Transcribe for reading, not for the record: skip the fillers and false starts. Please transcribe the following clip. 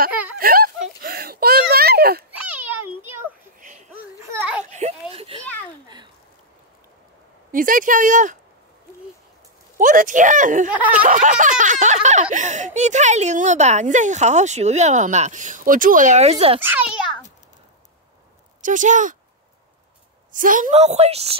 我的妈呀！这样就会这样的。你再跳一个！我的天！你太灵了吧！你再好好许个愿望吧。我祝我的儿子。太阳。就这样，怎么回事？